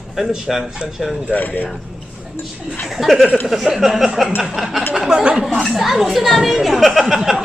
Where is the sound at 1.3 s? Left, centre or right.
Left.